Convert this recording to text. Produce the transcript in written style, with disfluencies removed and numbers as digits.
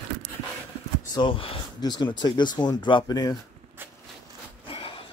So I'm just gonna take this one, drop it in.